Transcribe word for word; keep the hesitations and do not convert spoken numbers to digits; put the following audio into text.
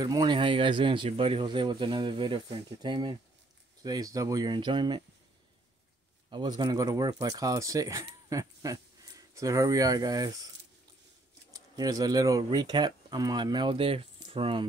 Good morning, how you guys doing? It's your buddy Jose with another video for entertainment. Today's double your enjoyment. I was gonna go to work, but I called sick. So here we are, guys. Here's a little recap on my mail day from